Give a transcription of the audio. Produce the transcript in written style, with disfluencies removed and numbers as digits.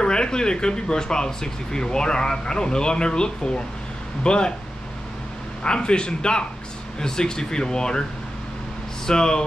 Theoretically, there could be Brushpiles in 60 feet of water. I don't know. I've never looked for them. But I'm fishing docks in 60 feet of water. So